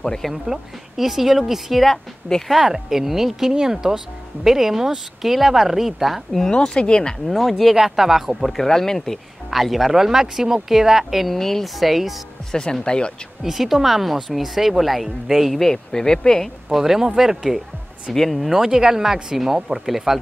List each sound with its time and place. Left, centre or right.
0.0 s speech: centre
0.3 s speech: centre
1.9 s speech: centre
2.4 s speech: centre
6.5 s speech: left
7.2 s speech: centre
9.5 s speech: centre
11.3 s speech: centre
12.8 s speech: left
13.4 s speech: centre
15.6 s speech: centre
16.7 s speech: centre
18.1 s speech: centre
18.4 s speech: centre